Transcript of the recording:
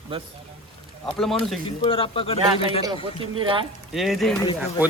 बस. आपला माणूस आहे की? पिंपळ राप्पाकडे दही भेटेल. कोथिंबीर आहे. हे दे, दे.